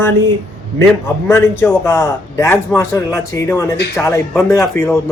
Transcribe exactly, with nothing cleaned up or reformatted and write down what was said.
అని మేము అభిమానించే ఒక డ్యాన్స్ మాస్టర్ ఇలా చేయడం అనేది చాలా ఇబ్బందిగా ఫీల్ అవుతుంది.